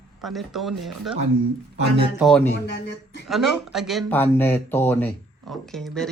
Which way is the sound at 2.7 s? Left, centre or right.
Left.